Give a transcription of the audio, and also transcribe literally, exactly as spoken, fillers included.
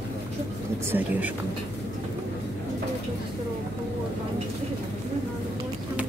Тут с орешком.